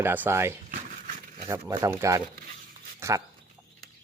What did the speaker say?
ระดาษทราย นะครับ มาทำการ ขัด